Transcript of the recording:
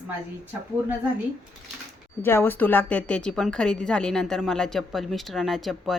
माझी इच्छा पूर्ण झाली. ज्या वस्तू लागतात त्याची पण खरेदी झाली. नंतर मला चप्पल, मिस्टरांना चप्पल.